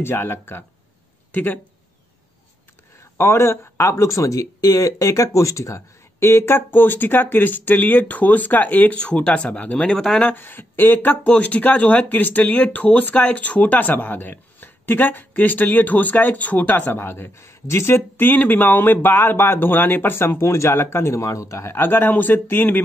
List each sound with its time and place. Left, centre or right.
0.0 s speech: left
3.2 s speech: left
8.9 s speech: centre
9.9 s speech: centre
10.2 s speech: left
21.7 s speech: left